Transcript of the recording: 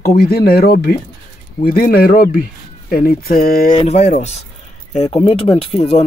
Within Nairobi and its environs. Commitment fee is only.